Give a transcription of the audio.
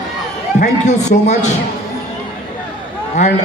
Thank you so much. And.